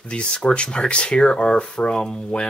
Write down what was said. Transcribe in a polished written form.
These scorch marks here are from when